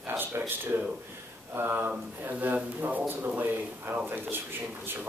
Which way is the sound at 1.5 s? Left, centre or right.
Right.